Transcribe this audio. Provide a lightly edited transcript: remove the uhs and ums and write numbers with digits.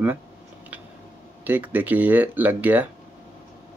में। ठीक, देखिए ये लग गया।